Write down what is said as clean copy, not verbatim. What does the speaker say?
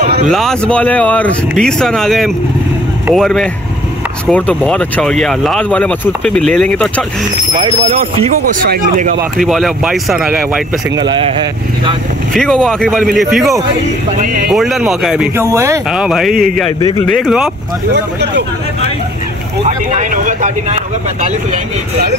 Last ball है और 20 run आ गए ओवर में। स्कोर तो बहुत अच्छा हो गया। लास्ट बॉल है, मसूद पे भी ले लेंगे तो अच्छा। वाइड बॉल है और फीगो को स्ट्राइक मिलेगा। अब आखिरी बॉल है, 22 रन आ गए, वाइड पे सिंगल आया है। फीगो को आखिरी बॉल मिली है। फीगो गोल्डन मौका है अभी। क्या हुआ है? हाँ भाई ये क्या है? देख लो आप। 39 होगा, 39 होगा, 45 हो जाएंगे।